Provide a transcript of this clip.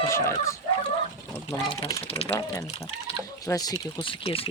Лишається. Одну можна ще прибрати, я не знаю. Залежить, скільки гусаків, скільки.